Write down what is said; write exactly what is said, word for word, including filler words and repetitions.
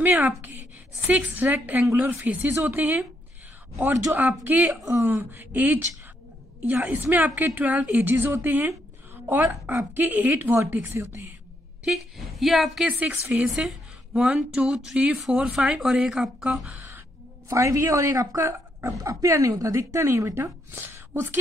में आपके six rectangular faces होते हैं और जो आपके एज या इसमें आपके ट्वेल्व एजेस होते हैं और आपके एट वर्टिक्स होते हैं। ठीक, ये आपके सिक्स फेस हैं, one two three four five और एक आपका फाइव ये और एक आपका अपियर नहीं होता, दिखता नहीं है बेटा। उसके।